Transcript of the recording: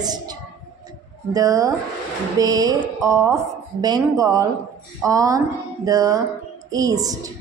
The Bay of Bengal on the east.